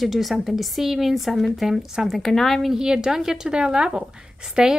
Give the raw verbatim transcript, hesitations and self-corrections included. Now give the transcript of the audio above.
To do something deceiving, something, something conniving here. Don't get to their level. Stay